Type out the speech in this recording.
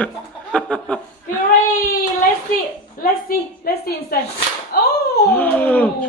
Great. Let's see. Let's see. Let's see inside. Oh.